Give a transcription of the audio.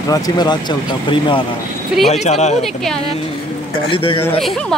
रांची में रात चलता, फ्री में आ रहा है। फ्री में भाईचारा है। देख के आ रहा है। गाली देगा।